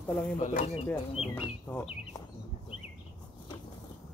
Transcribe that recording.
Pa lang yung bato niya kaya. Oo.